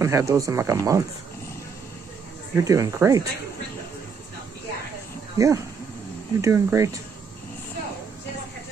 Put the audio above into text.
Haven't had those in like a month. You're doing great. Yeah, you're doing great.